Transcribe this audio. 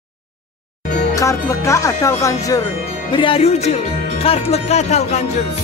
Къартлыкъгъа аталгъан джыр, бир ариу джыр, къартлыкъгъа аталгъан джыр.